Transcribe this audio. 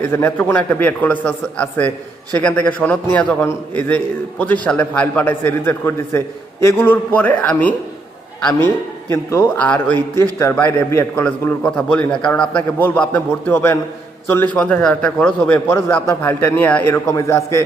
এই যে নেত্রকোনা একটা B Ed college আছে, সেখান থেকে সনদ নিয়ে যখন এই যে 25 সালে ফাইল পাঠাইছে, রিজেক্ট করে দিছে, এগুলোর পরে আমি কিন্তু আর ওই 23টার বাইরে বিএড কলেজগুলোর কথা বলি না। কারণ আপনাকে বলবো আপনি ভর্তি হবেন, 40-50 হাজার টাকা খরচ হবে, পরে যদি আপনার ফাইলটা নিয়ে এরকম এই যে আজকে।